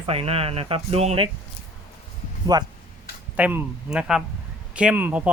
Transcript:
ไฟหน้านะครับ ดวงเล็ก วัตต์ เต็มนะครับ เข้มพอ